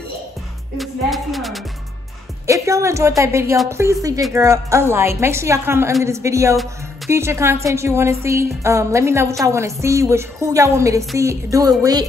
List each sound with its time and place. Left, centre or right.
0.7 s music: centre
2.4 s a woman's voice: centre